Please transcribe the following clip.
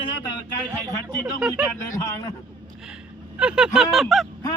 นะฮะแต่การแข่งขันจริงต้องมีการเดินทางนะ ห้าม